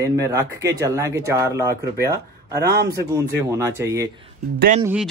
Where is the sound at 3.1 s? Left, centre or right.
Centre.